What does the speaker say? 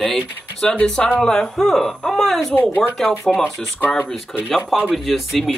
So I decided like, huh, I might as well work out for my subscribers, cause y'all probably just see me